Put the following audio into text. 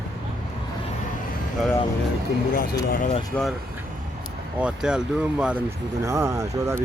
Selamünaleyküm. Burası da arkadaşlar otel, düğün varmış bugün ha. Şurada bir